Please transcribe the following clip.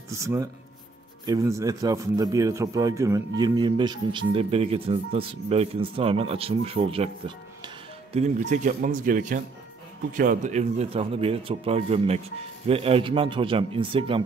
Çıktısını evinizin etrafında bir yere toprağa gömün. 20-25 gün içinde bereketiniz tamamen açılmış olacaktır. Dediğim gibi tek yapmanız gereken bu kağıdı evinizin etrafında bir yere toprağa gömmek. Ve Ercüment Hocam Instagram